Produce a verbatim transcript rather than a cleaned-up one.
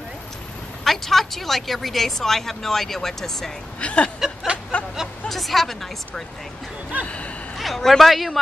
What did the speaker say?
I talk to you like every day, so I have no idea what to say. Just have a nice birthday. What about you,